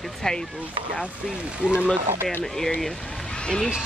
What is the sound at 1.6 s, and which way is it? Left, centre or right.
Speech, right.